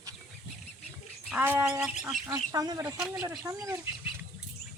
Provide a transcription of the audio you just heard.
আয় আয় আয়, আয়, আয়, সামনে বেরো, সামনে বেরো, সামনে বেরো।